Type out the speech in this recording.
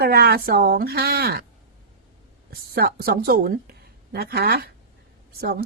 รา2520นะคะ